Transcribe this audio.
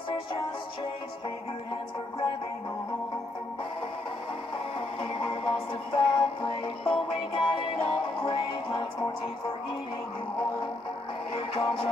Just changed, bigger hands for grabbing a hold. We were lost to foul play, but we got an upgrade. Lots more teeth for eating you whole. Here comes.